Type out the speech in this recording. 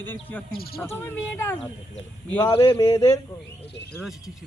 প্রথমে মেয়েটা আসবে। আচ্ছা, ঠিক আছে। কিভাবে মেয়েদের?